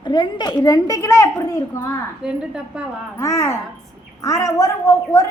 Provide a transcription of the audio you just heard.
2 kilo எப்படி இருக்கும்? ரெண்டு டப்பாவா? ஆ, அரை ஒரு.